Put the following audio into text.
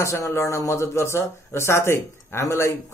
लड्न मद्दत गर्छ र साथै हामीलाई।